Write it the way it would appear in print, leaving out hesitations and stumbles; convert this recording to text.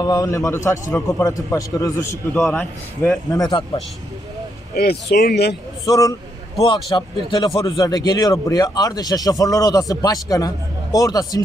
Havalimanı Taksiler Kooperatif Başkanı Hızır Şükrü Doğanay ve Mehmet Akbaş. Evet, sorun ne? Sorun bu akşam bir telefon üzerine geliyorum buraya. Ardeşen Şoförler Odası Başkanı orada.